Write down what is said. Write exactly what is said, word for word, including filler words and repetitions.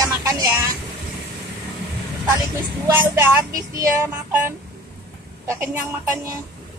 Makan ya. Sekaligus dua udah habis dia makan. Udah kenyang makannya.